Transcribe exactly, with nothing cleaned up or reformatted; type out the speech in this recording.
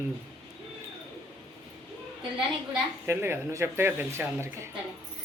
తెలుదా నీకు కూడా? తెలియదు కదా, నువ్వు చెప్తే కదా తెలిసే అందరికి. చెప్తాను.